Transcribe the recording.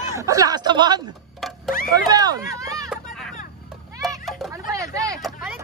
Ang lakas naman! Ano ba yun? Ano ba yan, te?